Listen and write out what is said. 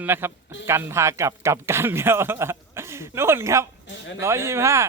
นะครับ กันพากลับกลับกันครับ นู่นครับ125